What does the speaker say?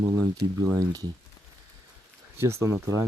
Маленький біленький. Чисто натуральний.